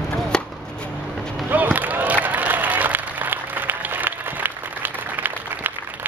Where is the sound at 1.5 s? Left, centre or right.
Right.